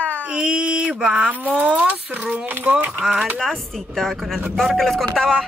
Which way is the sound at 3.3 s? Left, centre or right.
Centre.